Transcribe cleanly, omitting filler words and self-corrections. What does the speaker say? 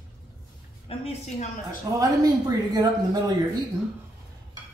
Let me see how much. Well, I didn't mean for you to get up in the middle of your eating.